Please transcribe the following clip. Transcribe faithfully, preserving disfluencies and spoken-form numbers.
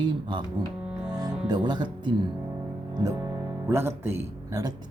ஆகவும் இந்த உலகத்தின் இந்த உலகத்தை நடத்தி.